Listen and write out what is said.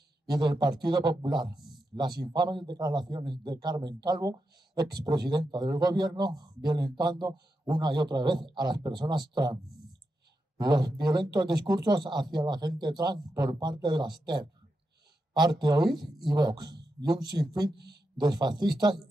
Y del Partido Popular, las infames declaraciones de Carmen Calvo, expresidenta del Gobierno, violentando una y otra vez a las personas trans. Los violentos discursos hacia la gente trans por parte de las TER, Parte Oír y Vox, y un sinfín de fascistas.